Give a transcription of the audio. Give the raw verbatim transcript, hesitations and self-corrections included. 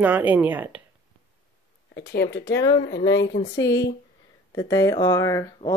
Not in yet. I tamped it down, and now you can see that they are all.